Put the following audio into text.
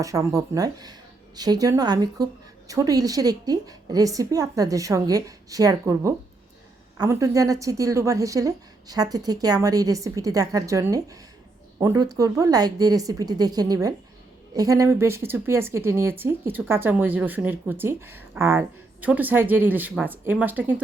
সম্ভব নয়। সেই জন্য আমি খুব ছোট ইলিশের একটি রেসিপি আপনাদের সঙ্গে শেয়ার করব। আমন্ত্রণ জানাচ্ছি দিলরুবার হেসেলে সাথে থেকে আমার এই রেসিপিটি দেখার জন্যে। অনুরোধ করব লাইক দিয়ে রেসিপিটি দেখে নেবেন। এখানে আমি বেশ কিছু পেঁয়াজ কেটে নিয়েছি, কিছু কাঁচামরিচ, রসুনের কুচি আর ছোট সাইজের ইলিশ মাছ। এই মাছটা কিন্তু